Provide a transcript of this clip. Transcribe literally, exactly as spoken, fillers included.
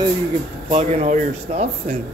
You can plug in all your stuff and.